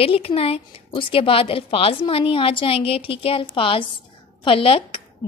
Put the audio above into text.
लिखना है। उसके बाद अल्फाज मानी आ जाएंगे, ठीक है। अल्फाज फलक।